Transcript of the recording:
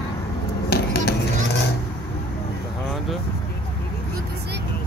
The Honda.